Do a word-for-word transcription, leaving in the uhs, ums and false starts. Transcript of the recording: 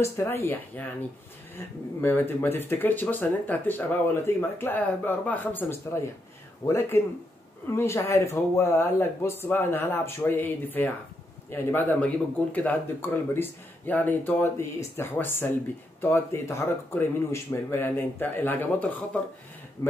مستريح يعني. ما, ما تفتكرش بس ان انت هتشقى بقى ولا تيجي معاك، لا، بأربعة خمسة مستريح. ولكن مش عارف، هو قال لك بص بقى أنا هلعب شوية إيه دفاع، يعني بعد ما أجيب الجون كده هدي الكره لباريس، يعني تقعد إيه استحواذ سلبي، تقعد إيه تحرك الكره يمين وشمال، يعني انت الهجمات الخطر.